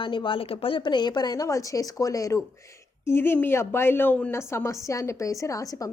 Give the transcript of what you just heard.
వాళ్ళకి అప్పచెప్పిన ఏ పనైనా వాళ్ళు చేసుకోలేరు. ఇది మీ అబ్బాయిలో ఉన్న సమస్య అని చెప్పేసి రాసి.